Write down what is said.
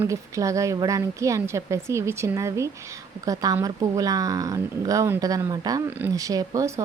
Gift లాగా ఇవ్వడానికి అని చెప్పేసి ఇవి చిన్నవి ఒక తామర పువ్వులాగా ఉంటుందన్నమాట షేప్. సో.